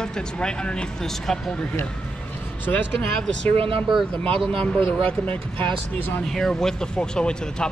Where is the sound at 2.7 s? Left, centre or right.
Left.